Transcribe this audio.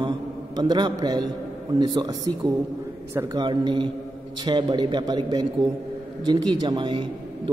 15 अप्रैल 1980 को सरकार ने 6 बड़े व्यापारिक बैंकों, जिनकी जमाएं।